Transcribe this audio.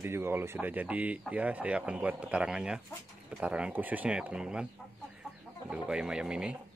Jadi juga kalau sudah jadi ya saya akan buat petarangannya, petarangan khususnya ya teman-teman untuk ayam-ayam ini.